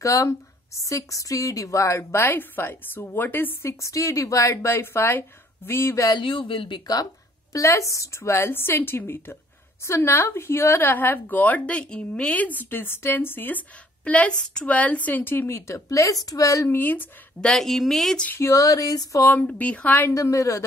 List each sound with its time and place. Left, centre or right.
0.0 s a woman's voice: left
2.2 s a woman's voice: left
3.6 s a woman's voice: left
4.6 s a woman's voice: left
7.5 s a woman's voice: left
15.4 s a woman's voice: left
16.6 s a woman's voice: left
17.4 s a woman's voice: centre
18.4 s a sound: left
19.2 s a woman's voice: left
20.2 s a woman's voice: left